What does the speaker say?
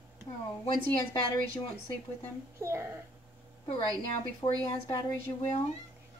Oh, once he has batteries, you won't sleep with him? Yeah. But right now, before he has batteries, you will?